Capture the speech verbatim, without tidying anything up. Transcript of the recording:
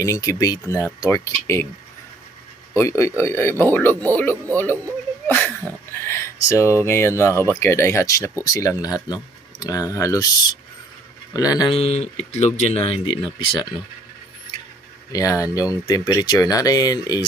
In-incubate na turkey egg. Oy, oy, oy, oy, mahulog, mahulog, mahulog, mahulog. So, ngayon mga kabakyard ay hatch na po silang lahat, no? Uh, halos wala nang itlog dyan na hindi napisa, no? Yan, yung temperature natin is